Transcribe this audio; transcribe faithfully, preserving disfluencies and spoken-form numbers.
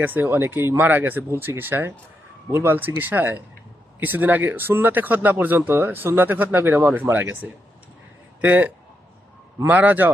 গেছে, অনেকেই মারা গেছে ভুল চিকিৎসায়, ভুলভাল চিকিৎসায়। কিছুদিন আগে সুন্নাতে খতনা পর্যন্ত, সুন্নাতে খতনা করে মানুষ মারা গেছে। তে মারা যাওয়া।